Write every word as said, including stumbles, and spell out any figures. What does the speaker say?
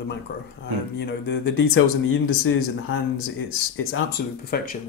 The macro, um, mm. you know, the, the details in the indices and the hands, it's it's absolute perfection.